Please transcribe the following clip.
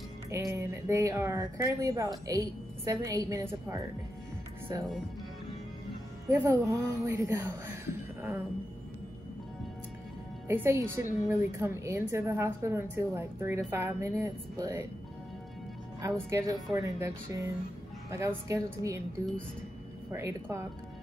And they are currently about 7, 8 minutes apart. So we have a long way to go. They say you shouldn't really come into the hospital until like 3 to 5 minutes, but I was scheduled for an induction. Like I was scheduled to be induced for 8 o'clock.